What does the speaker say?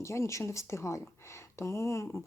Я нічого не встигаю. Тому